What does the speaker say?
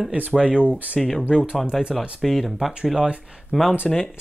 It's where you'll see real-time data like speed and battery life. Mountnit